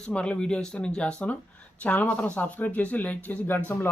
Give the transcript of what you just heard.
మరలా వీడియో ఇస్తే నేను చేస్తాను. ఛానల్ మాత్రం సబ్స్క్రైబ్ చేసి, లైక్ చేసి, గంట.